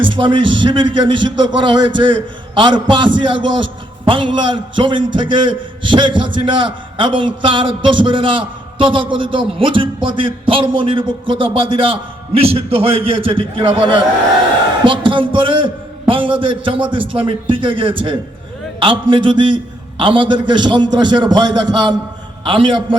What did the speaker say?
ইসলামী শিবিরকে নিষিদ্ধ করা হয়েছে। আর 5ই আগস্ট বাংলার জমিন থেকে শেখ হাসিনা এবং তার দোসরেরা তথাকথিত মুজিববাদী ধর্মনিরপেক্ষতাবাদীরা নিষিদ্ধ হয়ে গিয়েছে, ঠিক কিনা বলেন? পক্ষান্তরে বাংলাদেশ জামায়াতে ইসলামী টিকে গিয়েছে। আপনি যদি আমাদেরকে সন্ত্রাসের ভয় দেখান, আমি আপনার